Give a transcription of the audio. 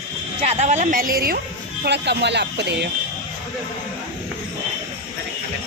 ज़्यादा वाला मैं ले रही हूँ, थोड़ा कम वाला आपको दे रही हूँ।